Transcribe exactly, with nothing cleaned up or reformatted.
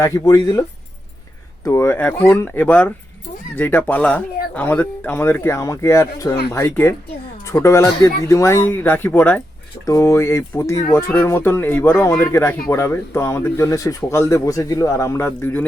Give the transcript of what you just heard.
রাখি পরিয়ে দিল। তো এখন এবার যেটা পালা, আমাদের আমাদেরকে আমাকে আর ভাইকে ছোটোবেলার দিয়ে দিদিমাই রাখি পরায়। তো এই প্রতি বছরের মতন এইবারও আমাদেরকে রাখি পরাবে। তো আমাদের জন্য সেই সকাল দিয়ে বসেছিল, আর আমরা দুজনে।